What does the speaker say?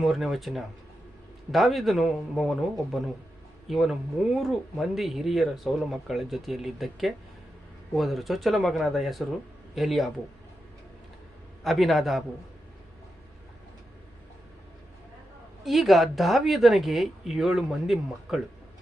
3ನೇ ವಚನ. ದಾವೀದನು ಒಬ್ಬನು, ಇವನು 3 ಮಂದಿ ಹಿರಿಯರ ಸೌಲ ಮಕ್ಕಳ ಜೊತೆಯಲ್ಲಿ ಯುದ್ಧಕ್ಕೆ ಹೋದರು. ಚೊಚ್ಚಲ ಮಗನಾದ ಹೆಸರು ಎಲಿಯಾಬು, ಅಬಿನಾದಾಬು. ಈಗ ದಾವೀದನಿಗೆ 7 ಮಂದಿ ಮಕ್ಕಳು.